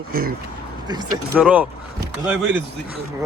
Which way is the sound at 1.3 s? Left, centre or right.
Centre.